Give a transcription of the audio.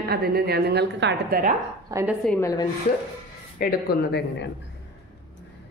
അതിന് ഞാൻ നിങ്ങൾക്ക് കാട്ടിത്തരാം അതിന്റെ സീം അലവൻസ് എടുക്കുന്നത് എങ്ങനെയാണ്.